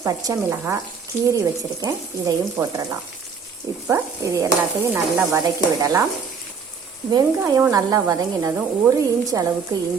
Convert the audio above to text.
பச்சை மிளகாய் கீறி வச்சுருக்கேன், இதையும் போட்டுடலாம். இப்போ இது எல்லாத்தையும் நல்லா வதக்கி விடலாம். வெங்காயம் நல்லா வதங்கினதும் 1 இன்ச் அளவுக்கு இஞ்சி.